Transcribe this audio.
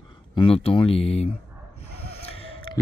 On entend les